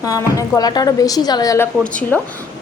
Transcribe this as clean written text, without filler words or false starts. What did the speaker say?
মানে গলাটা আরও বেশি জ্বালা জ্বালা করছিলো।